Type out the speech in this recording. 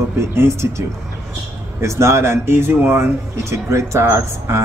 Institute. It's not an easy one, it's a great task.